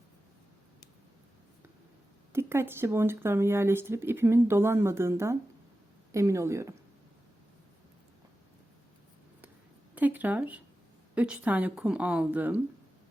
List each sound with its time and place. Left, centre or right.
2.3 s speech: centre
9.9 s a sound: centre
11.1 s speech: centre